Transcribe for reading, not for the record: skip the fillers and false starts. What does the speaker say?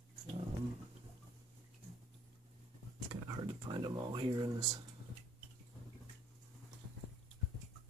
It's kind of hard to find them all here in this.